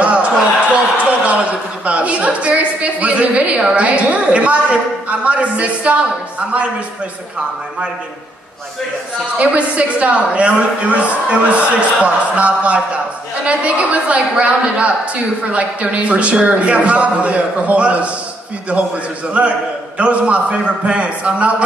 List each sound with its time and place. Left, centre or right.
0.0 s a sound: right
1.9 s a woman's voice: right
9.4 s a woman's voice: right